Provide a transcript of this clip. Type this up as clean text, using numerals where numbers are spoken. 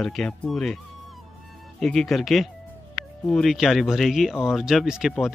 करके हैं पूरे एक एक करके पूरी क्यारी भरेगी। और जब इसके पौधे।